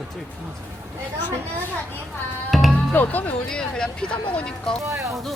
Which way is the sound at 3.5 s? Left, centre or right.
Centre.